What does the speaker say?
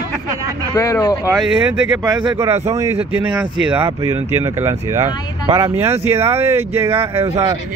Pero hay gente que padece el corazón y dice, tienen ansiedad, pero yo no entiendo qué es la ansiedad. Para mí ansiedad es llegar, o sea,